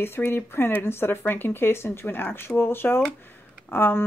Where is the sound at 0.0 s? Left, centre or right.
Left.